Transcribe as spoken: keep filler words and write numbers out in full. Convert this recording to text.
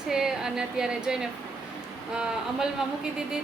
છે અને અત્યારે જોઈને અ, અમલમાં મૂકી દીધી.